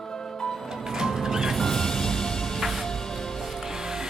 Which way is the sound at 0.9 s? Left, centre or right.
Centre.